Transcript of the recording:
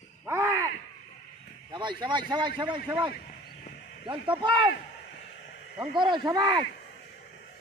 शाबाश शाबाश शाबाश शाबाश शाबाश। चल तपन शंकर शाबाश।